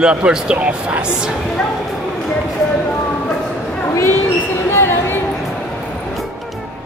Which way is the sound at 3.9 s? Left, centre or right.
Left.